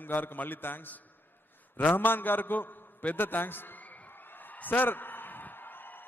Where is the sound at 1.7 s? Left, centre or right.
Left.